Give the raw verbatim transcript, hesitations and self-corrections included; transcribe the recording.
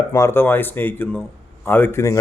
ആത്മാർത്ഥമായി സ്നേഹിക്കുന്നു, ആ വ്യക്തി നിങ്ങൾ.